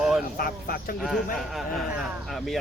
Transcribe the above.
ฝากช่อง YouTube ไหม มี